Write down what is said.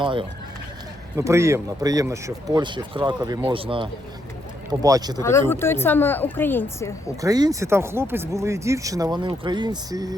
Ну, приємно, приємно, що в Польщі, в Кракові можна побачити такі Але готують саме українці. Українці, там хлопець були і дівчина, вони українці.